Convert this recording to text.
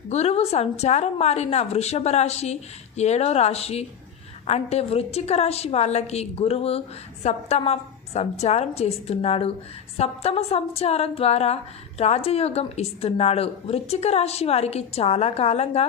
గురువు సంచారం మారిన వృషభ రాశి ఏడో రాశి అంటే వృశ్చిక రాశి వాళ్ళకి గురువు సప్తమ సంచారం చేస్తున్నాడు. సప్తమ సంచారం ద్వారా రాజయోగం ఇస్తున్నాడు. వృశ్చిక రాశి వారికి చాలా కాలంగా.